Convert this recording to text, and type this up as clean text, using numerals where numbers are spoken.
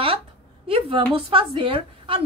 E vamos fazer a